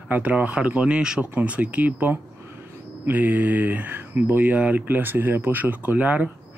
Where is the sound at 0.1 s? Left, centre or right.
Centre.